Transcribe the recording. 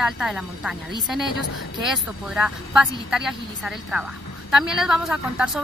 Alta de la montaña. Dicen ellos que esto podrá facilitar y agilizar el trabajo. También les vamos a contar sobre